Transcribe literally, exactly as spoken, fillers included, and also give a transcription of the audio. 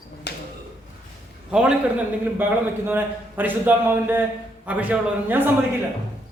ഹാളിൽ കിടന്ന് എന്തെങ്കിലും ബഹളം വെക്കുന്നവനെ പരിശുദ്ധാത്മാവിന്റെ അഭിഷേകമുള്ളവനും ഞാൻ സമ്മതിക്കില്ല.